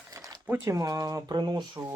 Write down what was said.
Потім приношу.